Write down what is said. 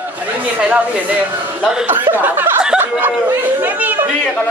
อันนี้ไม่มีใครเล่าที่เห็นเอง แล้วเมื่อกี้พี่ถามคือ พี่กำลัง